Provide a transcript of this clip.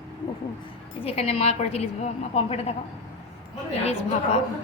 ওহো, এই যে এখানে মা করেছে ইলিশ ভাপা। মা পমফ্রেটটা দেখো, ইলিশ ভাপা।